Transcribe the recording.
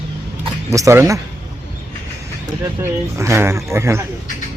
বুঝতে পারেন না? হ্যাঁ, এখানে।